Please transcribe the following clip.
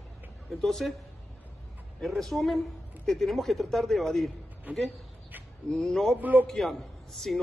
Entonces, en resumen, te tenemos que tratar de evadir, ¿ok? No bloqueamos, sino